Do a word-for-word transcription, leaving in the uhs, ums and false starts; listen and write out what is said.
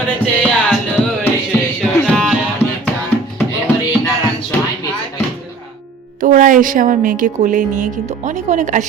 করেছে আলো, এসো এসো রায় আমার চান। হরি নারায়ণ স্বামী বেঁচে থাকো। তো ওরা এসে আমার মেয়েকে কোলে নিয়ে কিন্তু অনেক অনেক।